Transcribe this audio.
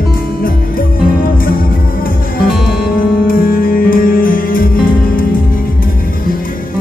Ngày đó xa rồi.